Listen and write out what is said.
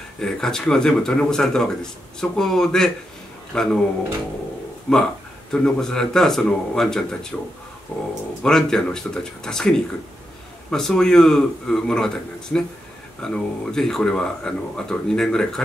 家畜が全部取り残されたわけです。そこでまあ、取り残されたそのワンちゃんたちをボランティアの人たちが助けに行く、まあ、そういう物語なんですね。ぜひこれはあと2年ぐらいかか。